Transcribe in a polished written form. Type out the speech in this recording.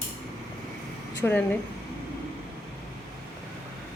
చూడండి.